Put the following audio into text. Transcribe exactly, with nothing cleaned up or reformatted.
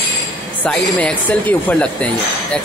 Side में axle के ऊपर लगते हैं ये।